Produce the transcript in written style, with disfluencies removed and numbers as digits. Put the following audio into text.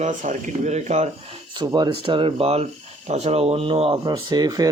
Circuit breaker, সুপারস্টারের bulb, তাছাড়া অন্য আপনার সেফের।